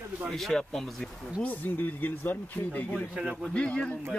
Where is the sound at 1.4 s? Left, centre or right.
Left.